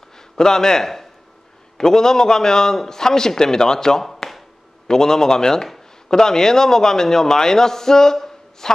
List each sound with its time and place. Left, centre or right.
0.4 s a man's voice: centre
4.2 s a sound: left
4.8 s a man's voice: centre